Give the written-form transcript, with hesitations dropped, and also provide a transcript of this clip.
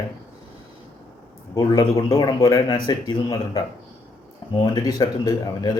അപ്പോൾ ഉള്ളത് കൊണ്ട് ഓണം പോലെ ഞാൻ സെറ്റ് ചെയ്തെന്ന് മാത്രം ഉണ്ടാവും. മോന്റെ ടീഷർട്ട് ഉണ്ട്, അവന്റെ.